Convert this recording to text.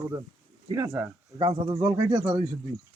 ঠিক আছে। গামছাতে জল খাইতে তার ইসে দিই।